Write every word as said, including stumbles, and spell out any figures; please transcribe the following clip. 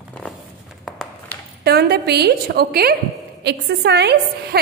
Turn the page, okay. Exercise.